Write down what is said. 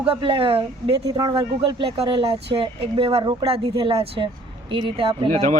Google play 2થી 3 વાર Google play કરેલા છે, એક બે વાર રોકડા દીધેલા છે, એ રીતે આપેલા. તમારે.